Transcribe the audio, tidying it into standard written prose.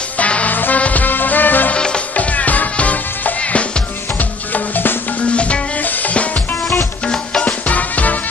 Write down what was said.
(no speech)